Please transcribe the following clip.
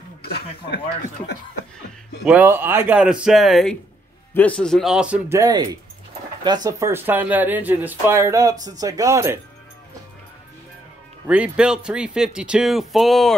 Just make more wires though. Well, I gotta say, this is an awesome day. That's the first time that engine is fired up since I got it. Rebuilt 352 Ford.